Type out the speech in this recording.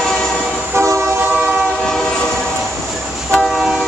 (no speech)